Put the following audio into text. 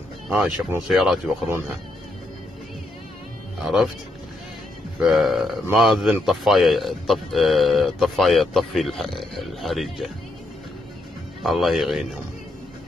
ها يشغلون سيارات يوخرونها، عرفت؟ فما أظن طفايه تطفي الحريجه. الله يعينهم.